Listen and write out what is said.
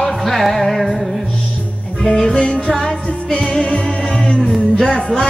Clash. And Palin tries to spin just like.